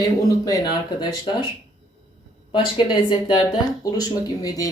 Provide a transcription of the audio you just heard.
Unutmayın arkadaşlar. Başka lezzetlerde buluşmak ümidiyle.